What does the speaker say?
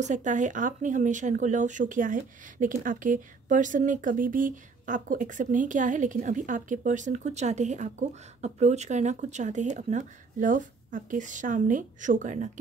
हो सकता है आपने हमेशा इनको लव शो किया है, लेकिन आपके पर्सन ने कभी भी आपको एक्सेप्ट नहीं किया है, लेकिन अभी आपके पर्सन खुद चाहते हैं आपको अप्रोच करना, खुद चाहते हैं अपना लव आपके सामने शो करना।